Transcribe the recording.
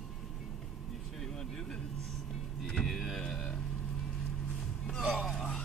You sure you want to do this? Yeah.